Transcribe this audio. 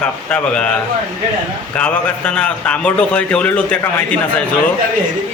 कापता बघा. गावाक असताना तांबटो खंय ठेवलेलो ते का माहिती नसायचो.